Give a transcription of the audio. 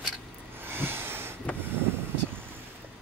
So.